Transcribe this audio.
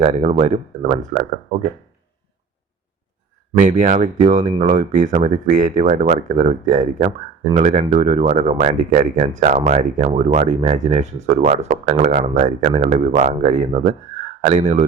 കാര്യങ്ങൾ വരും എന്ന് മനസ്സിലാക്കുക. Okay, may be ആ വ്യക്തിയോ നിങ്ങളോ ഇപ്പോൾ ഈ സമയത്ത് ക്രിയേറ്റീവായിട്ട് വർക്ക് ചെയ്യുന്ന ഒരു വ്യക്തിയായിരിക്കാം. നിങ്ങൾ രണ്ടുപേരും ഒരുപാട് റൊമാൻറ്റിക് ആയിരിക്കാം, ചാമായിരിക്കാം, ഒരുപാട് ഇമാജിനേഷൻസ്, ഒരുപാട് സ്വപ്നങ്ങൾ കാണുന്നതായിരിക്കാം നിങ്ങളുടെ വിവാഹം കഴിയുന്നത്. അല്ലെങ്കിൽ നിങ്ങൾ